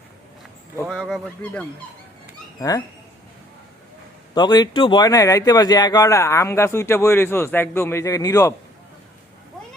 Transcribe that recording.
হ্যাঁ, তখন একটু ভয় নাই, রাইতে বাজে 11টা, আম গাছ উইটা বই রইছোস একদম এই জায়গায় নীরব।